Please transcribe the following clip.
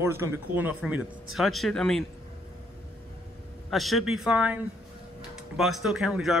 Water's gonna be cool enough for me to touch it. I mean, I should be fine, but I still can't really drive.